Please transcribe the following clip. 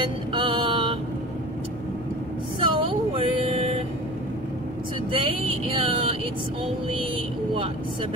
And so we're today, it's only what,